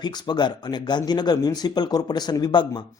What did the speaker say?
Fix પગાર અને Gandhinagar municipal corporation વિભાગમાં.